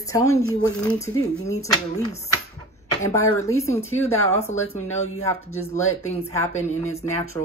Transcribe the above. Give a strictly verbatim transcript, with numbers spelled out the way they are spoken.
Telling you what you need to do. You need to release. And by releasing too, that also lets me know you have to just let things happen in its natural.